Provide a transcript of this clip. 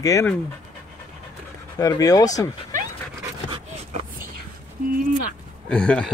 Again, and that'd be awesome. See ya.